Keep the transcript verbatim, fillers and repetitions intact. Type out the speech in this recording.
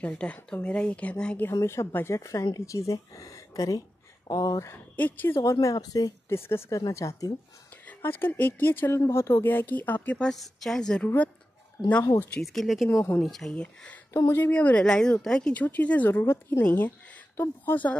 है। तो मेरा ये कहना है कि हमेशा बजट फ्रेंडली चीज़ें करें। और एक चीज़ और मैं आपसे डिस्कस करना चाहती हूँ। आजकल एक ये चलन बहुत हो गया है कि आपके पास चाहे ज़रूरत ना हो उस चीज़ की, लेकिन वो होनी चाहिए। तो मुझे भी अब रियलाइज़ होता है कि जो चीज़ें ज़रूरत की नहीं है तो बहुत ज़्यादा।